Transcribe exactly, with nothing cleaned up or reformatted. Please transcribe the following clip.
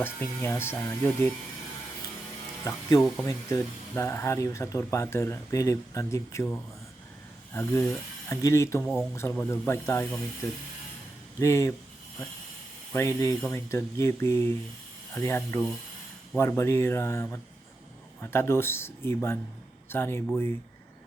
Las Piñas, uh, Judith Lakyo commented, La Hari Sator Pater, Philip Landicho, uh, Ag- Angelito Moong Salvador Bike Tayo commented, Lee Riley commented, J P Alejandro, War Balira, Matados Iban, Sunny Boy.